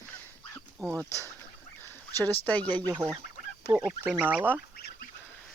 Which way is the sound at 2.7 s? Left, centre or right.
Right.